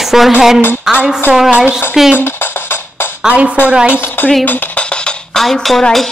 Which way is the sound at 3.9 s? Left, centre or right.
Left.